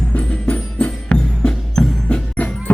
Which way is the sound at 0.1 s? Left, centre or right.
Left.